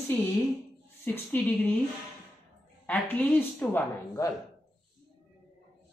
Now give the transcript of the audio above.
See 60 degree at least one angle.